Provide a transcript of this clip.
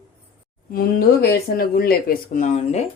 ముందు వేరుశనగ గుళ్ళు వేపేసుకుందామండి.